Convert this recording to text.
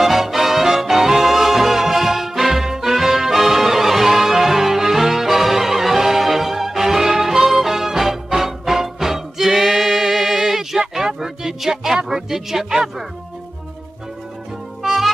Did you ever, did you ever, did you ever?